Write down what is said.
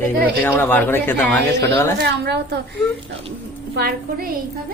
এইগুলো থেকে আমরা বার করে খেতাম আগে ছোটবেলায়। আমরাও তো বার করে এইভাবে।